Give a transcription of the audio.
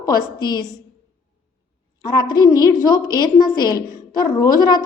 35. रात्री नीट झोप येत नसेल तर रोज रात्री.